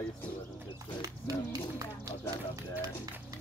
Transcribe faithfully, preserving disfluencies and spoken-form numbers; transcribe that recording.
I used to live in Pittsburgh, so I'll drive out there.